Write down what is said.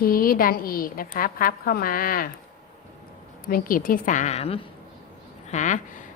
ชี้ดันอีกนะคะ พับเข้ามา เป็นกลีบที่3นะคะ